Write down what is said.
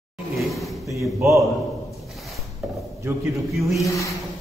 तो ये बॉल जो कि रुकी हुई है।